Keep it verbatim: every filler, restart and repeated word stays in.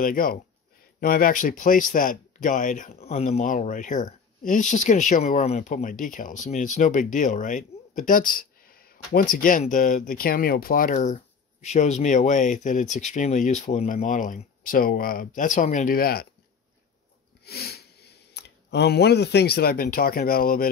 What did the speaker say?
They go. Now I've actually placed that guide on the model right here. And it's just gonna show me where I'm gonna put my decals. I mean, it's no big deal, right? But that's, once again, the, the Cameo plotter shows me a way that it's extremely useful in my modeling. So, uh, that's how I'm gonna do that. Um, one of the things that I've been talking about a little bit